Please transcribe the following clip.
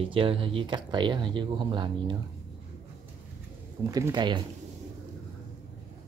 Chơi thôi chứ cắt tỉa thôi chứ cũng không làm gì nữa, cũng kín cây rồi.